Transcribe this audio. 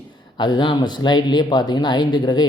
அதுதான் நம்ம ஸ்லைட்லேயே பார்த்தீங்கன்னா 5 கிரக.